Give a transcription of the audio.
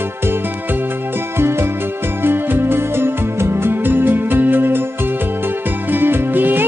(no speech)